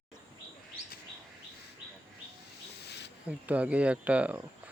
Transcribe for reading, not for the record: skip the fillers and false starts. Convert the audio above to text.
একটু আগেই একটা।